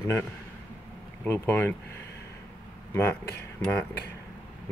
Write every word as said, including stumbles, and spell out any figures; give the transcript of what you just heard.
Blue Point, Mac, Mac.